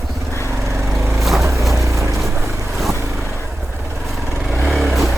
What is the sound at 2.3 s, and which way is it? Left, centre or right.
Boat, right.